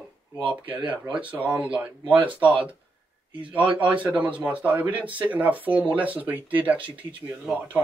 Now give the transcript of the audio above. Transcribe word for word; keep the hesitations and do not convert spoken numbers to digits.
وہ آپ کہہ رہے ہیں، right? So I'm like, my ustad, he's, I, I said Aman's my ustad. We didn't sit and have formal lessons, but he did actually teach me a lot of times.